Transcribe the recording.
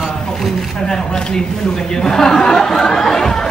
ขอบคุณแฟนๆของราชลินที่มาดูกันเยอะมาก